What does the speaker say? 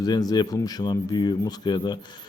Üzerinize yapılmış olan büyü, muska ya da